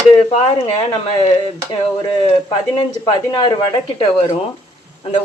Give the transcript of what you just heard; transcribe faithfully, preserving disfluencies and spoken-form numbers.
இது பாருங்க, நம்ம ஒரு பதினஞ்சு பதினாறு வடை கிட்ட வரும். அந்த.